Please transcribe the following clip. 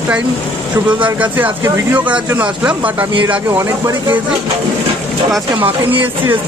Time সুব্রতার কাছে আজকে video করার জন্য আসলাম, বাট আমি এর আগে অনেকবারই খেয়েছি। তো আজকে মাকে নিয়ে এসেছি।